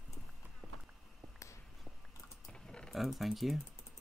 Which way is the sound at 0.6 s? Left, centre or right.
Centre.